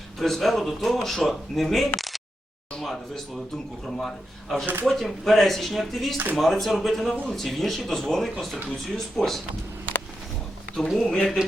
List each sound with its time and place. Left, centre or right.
0.2 s speech: centre
2.0 s a sound: centre
2.8 s speech: centre
4.6 s speech: right
4.9 s speech: centre
10.8 s speech: centre